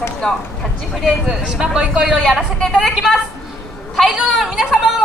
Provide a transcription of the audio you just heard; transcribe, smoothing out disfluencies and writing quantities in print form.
たちのキャッチフレーズ「島こいこい」をやらせていただきます。会場の皆様も。